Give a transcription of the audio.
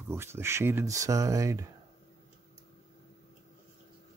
Goes to the shaded side.